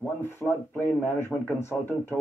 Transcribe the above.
One floodplain management consultant told